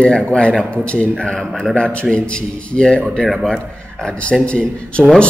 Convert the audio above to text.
I go ahead and put in another 20 here or thereabout, the same thing. So once